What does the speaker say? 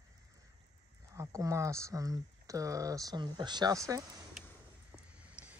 Acum sunt vreo 6.